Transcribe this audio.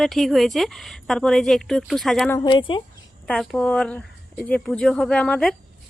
ঠিক হয়েছে। তারপর এই যে একটু একটু সাজানো হয়েছে, তারপর এই যে পুজো হবে আমাদের।